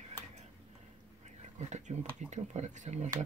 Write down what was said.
Corto aquí un poquito para que sea más rápido.